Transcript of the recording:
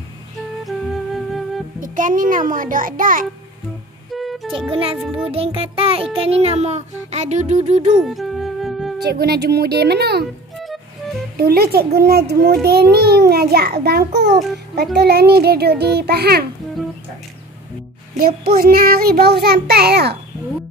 Ikan ni nama Dot Dot. Cikgu Nazmudin kata ikan ni nama Adudu Dudu. Cikgu Najmudin mana? Dulu Cikgu Najmudin ni mengajar abangku. Lepas tu lah ni dia duduk di Pahang. Dia post hari baru sampai tak?